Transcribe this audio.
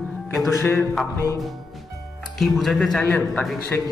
কিন্তু সে আপনি কি বুঝাইতে চাইলেন তাকে সে।